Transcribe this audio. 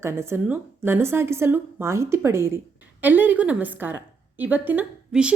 ಕನಸನ್ನು ನನಸಾಗಿಸಲು ಮಾಹಿತಿ ಪಡೆಯಿರಿ. ಎಲ್ಲರಿಗೂ ನಮಸ್ಕಾರ. ಇವತ್ತಿನ ವಿಶೇಷ.